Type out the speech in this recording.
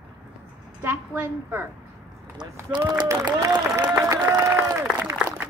Declan Burke. Yes, sir.